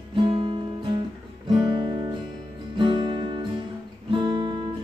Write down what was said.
(no speech)